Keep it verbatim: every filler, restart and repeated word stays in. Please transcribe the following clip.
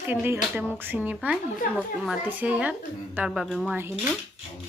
কিন্তু ইহঁতে মোক চিনি পায়, মোক মাতিছে ইয়াত, তাৰ বাবে মই আহিলোঁ।